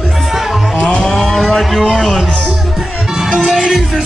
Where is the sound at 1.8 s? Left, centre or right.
Left.